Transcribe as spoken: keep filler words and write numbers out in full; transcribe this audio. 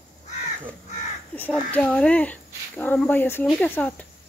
सब जा रहे हैं काम भाई असलम के साथ।